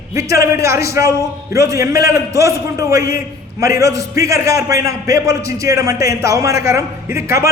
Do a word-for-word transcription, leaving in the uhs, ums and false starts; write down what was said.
విచ్చలవిడిగా హరీష్ రావు ఈరోజు ఎమ్మెల్యేలను తోసుకుంటూ పోయి మరి ఈరోజు స్పీకర్ గారి పైన పేపర్లు చించేయడం అంటే ఎంత అవమానకరం. ఇది కబ.